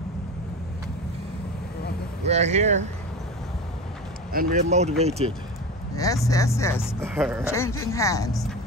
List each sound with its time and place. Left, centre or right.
2.2 s speech: centre
4.3 s speech: right
5.9 s speech: centre